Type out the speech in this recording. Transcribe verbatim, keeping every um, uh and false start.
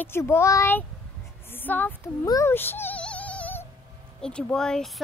It's your boy, Soft Mushy. It's your boy.